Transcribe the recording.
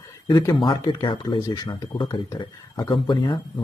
ಇದಕ್ಕೆ market capitalisation ಅಂತ ಕೂಡ ಕರೀತಾರೆ. ಆ ಕಂಪನಿಯ.